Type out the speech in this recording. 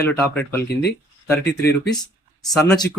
Top rate పలికింది 33 rupees. సన్న చిక్కుడు.